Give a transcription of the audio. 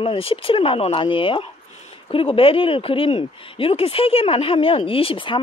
17만원 아니에요? 그리고 메릴 그림 이렇게 3개만 하면 24만.